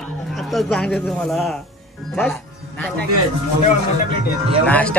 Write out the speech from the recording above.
आता सांगते तुम्हाला बस. नाश्ता.